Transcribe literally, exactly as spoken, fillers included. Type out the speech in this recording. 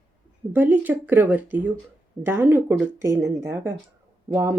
ಬಲಿಚಕ್ರವರ್ತಿಯು ದಾನ ಕೊಡುತ್ತೇನೆಂದಾಗ ವಾಮ.